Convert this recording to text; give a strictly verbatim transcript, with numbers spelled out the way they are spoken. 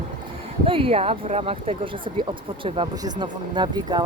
No i ja w ramach tego, że sobie odpoczywam, bo się znowu nabiegałam.